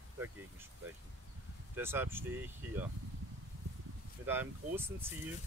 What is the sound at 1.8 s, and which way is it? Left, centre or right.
Speech, centre.